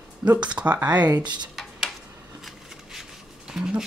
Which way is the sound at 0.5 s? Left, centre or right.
Centre.